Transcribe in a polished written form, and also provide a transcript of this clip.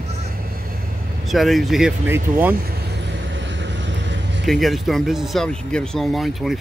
Saturdays are here from 8 to 1. You can get us during business hours. You can get us online 24.